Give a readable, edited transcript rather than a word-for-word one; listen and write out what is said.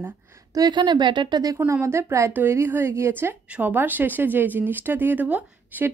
তো এখানে ব্যাটারটা দেখুন আমাদের প্রায় তৈরি হয়ে গিয়েছে। সবার শেষে যে জিনিসটা দিয়ে দেবো সেটা।